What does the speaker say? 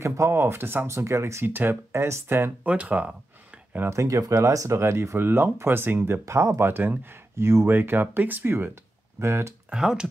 Can power off the Samsung Galaxy Tab S10 Ultra. And I think you've realized it already, for long pressing the power button, you wake up Bixby with. But how to